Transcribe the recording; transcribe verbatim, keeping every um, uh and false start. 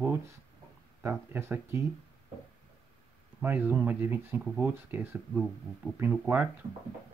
Volts, tá? Essa aqui, mais uma de vinte e cinco volts, que é esse do o pino quarto.